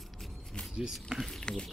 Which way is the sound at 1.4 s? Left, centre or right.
Centre.